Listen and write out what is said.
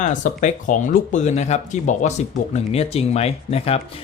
สเปคของลูกปืนนะครับที่บอกว่า 10บวก1เนี่ยจริงไหมนะครับ